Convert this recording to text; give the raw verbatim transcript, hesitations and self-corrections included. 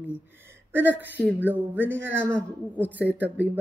ונקשיב לו, ונראה למה הוא רוצה את הבימבה.